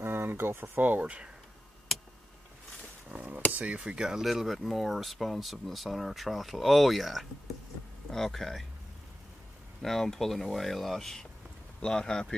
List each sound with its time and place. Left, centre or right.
0.0 s speech: right
1.0 s speech: right
3.1 s speech: right
3.6 s speech: right
4.2 s speech: centre
9.8 s speech: centre